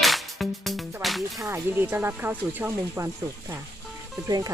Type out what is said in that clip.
สวัสดีค่ะ ยินดีต้อนรับเข้าสู่ช่องมุมความสุขค่ะเพื่อนๆค่ะ。